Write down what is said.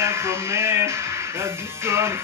From me. I just wanna.